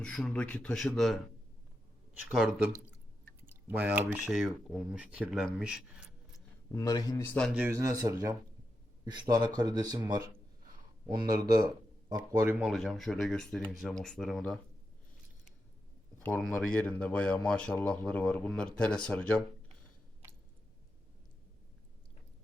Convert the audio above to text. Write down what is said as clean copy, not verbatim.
Şuradaki taşı da çıkardım. Bayağı bir şey olmuş, kirlenmiş. Bunları Hindistan cevizine saracağım. 3 tane karidesim var. Onları da akvaryuma alacağım. Şöyle göstereyim size moslarımı da. Formları yerinde, bayağı maşallahları var. Bunları tele saracağım.